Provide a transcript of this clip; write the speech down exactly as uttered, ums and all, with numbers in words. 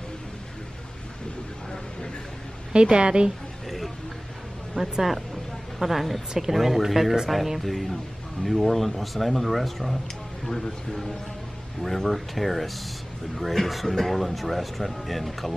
Hey, Daddy. Hey. What's up? Hold on, it's taking a minute Well, we're here to focus on you. at the New Orleans, what's the name of the restaurant? River Terrace. River Terrace, the greatest New Orleans restaurant in Columbia.